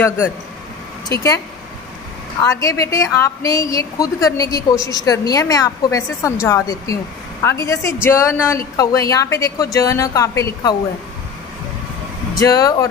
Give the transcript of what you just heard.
जगत। ठीक है, आगे बेटे आपने ये खुद करने की कोशिश करनी है, मैं आपको वैसे समझा देती हूँ। आगे जैसे ज न लिखा हुआ है, यहाँ पे देखो ज न कहाँ पे लिखा हुआ है, ज और।